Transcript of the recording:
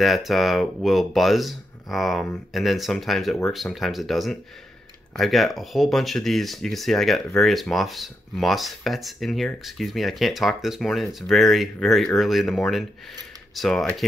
That will buzz, and then sometimes it works, sometimes it doesn't. I've got a whole bunch of these. You can see I got various MOSFETs in here. Excuse me, I can't talk this morning. It's very, very early in the morning. So I came